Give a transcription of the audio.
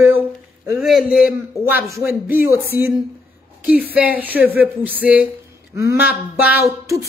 W, rele m, w ap jwenn biyotin ki fè cheve pouse, m ap ba w tout.